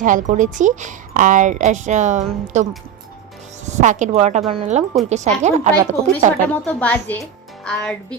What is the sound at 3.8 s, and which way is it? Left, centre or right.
A woman's voice, right.